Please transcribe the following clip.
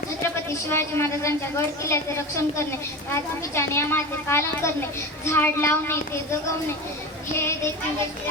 छत्रपती शिवाजी महाराजांच्या गड किल्ल्याचे रक्षण करणे, वाहतुकीच्या नियमाचे पालन करणे, झाड लावणे, ते जगवणे हे देखील.